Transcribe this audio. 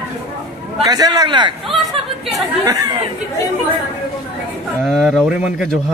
कैसे लगला? रौरे मन के जोहार।